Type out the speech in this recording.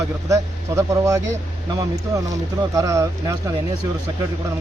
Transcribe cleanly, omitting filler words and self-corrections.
ಆಗಿರುತ್ತದೆ. ಸೊ ಅದರ ಪರವಾಗಿ ನಮ್ಮ ಮಿಥುನವ್ರ ಕಾರ ನ್ಯಾಷನಲ್ NAC ಅವರು ಸೆಕ್ರೆಟರಿ ಕೂಡ.